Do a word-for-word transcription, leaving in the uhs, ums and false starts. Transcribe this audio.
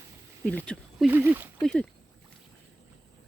Uy, litso. Uy, uy, uy, uy, uy.